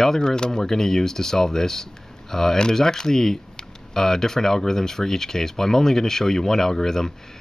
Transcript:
The algorithm we're going to use to solve this, and there's actually different algorithms for each case, but I'm only going to show you one algorithm,